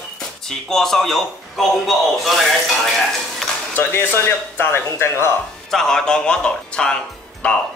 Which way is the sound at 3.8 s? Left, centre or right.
Left.